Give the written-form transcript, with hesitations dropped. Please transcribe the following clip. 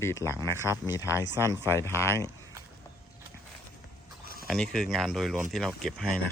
ดีดหลังนะครับ มีท้ายสั้นไฟท้าย อันนี้คืองานโดยรวมที่เราเก็บให้นะ